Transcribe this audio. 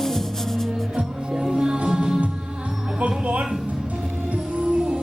ผมคนข้างบน